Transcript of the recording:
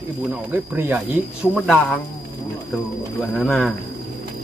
Ibuna oge priyayi Sumedang gitu duanana.